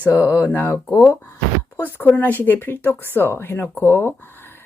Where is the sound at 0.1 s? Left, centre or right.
Left.